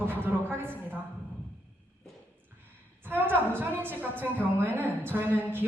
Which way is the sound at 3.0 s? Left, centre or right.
Right.